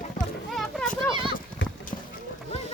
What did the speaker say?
앞으로, 앞으로.